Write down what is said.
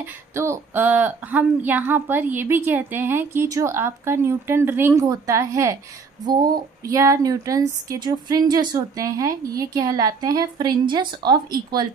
तो हम यहाँ पर ये भी कहते हैं कि जो आपका न्यूटन रिंग होता है वो, या न्यूटन्स के जो फ्रिंजेस होते हैं, ये कहलाते हैं fringes of equal.